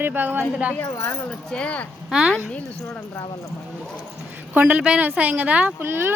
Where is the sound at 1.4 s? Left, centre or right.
Centre.